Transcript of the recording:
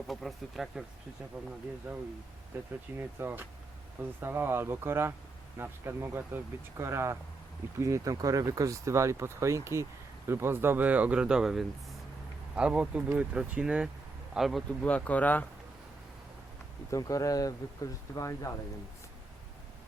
Po prostu traktor z przyczepą nadjeżdżał i te trociny, co pozostawała, albo kora, na przykład mogła to być kora i później tą korę wykorzystywali pod choinki lub ozdoby ogrodowe, więc albo tu były trociny, albo tu była kora i tą korę wykorzystywali dalej, więc.